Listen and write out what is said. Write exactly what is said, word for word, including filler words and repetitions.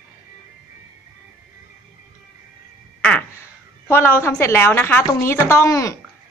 อ่ะ พอเราทำเสร็จแล้วนะคะ ตรงนี้จะต้อง